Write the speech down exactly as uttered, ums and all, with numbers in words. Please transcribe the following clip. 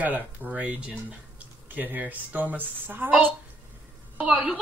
Got a raging kid here, Stormosaurus. Oh, well, you.